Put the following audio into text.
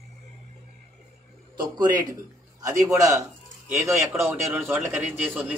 తక్కువ రేటుకు, అది కూడా ఏదో ఎక్కడో ఒకటి రెండు చోట్ల ఖరీదు చేసి వదిలేసి.